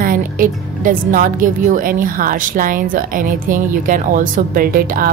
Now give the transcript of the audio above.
And it does not give you any harsh lines or anything. You can also build it up.